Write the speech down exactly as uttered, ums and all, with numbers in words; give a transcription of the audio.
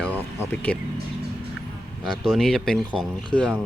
ยวเอาไปเก็บ ตัวนี้จะเป็นของเครื่อง